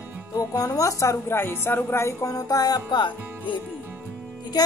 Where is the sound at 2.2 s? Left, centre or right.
Left.